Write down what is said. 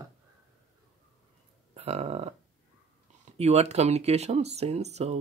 UART communication since, so